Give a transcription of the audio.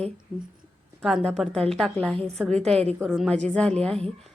कांदा परतायला टाकला आहे. सगळी तयारी करून माझी झाली आहे.